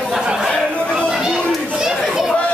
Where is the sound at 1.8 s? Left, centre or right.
Centre.